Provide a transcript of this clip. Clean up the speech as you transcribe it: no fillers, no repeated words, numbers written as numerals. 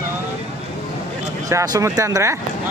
ಶಾಸು ಮತ್ತೆ ಅಂದ್ರೆ.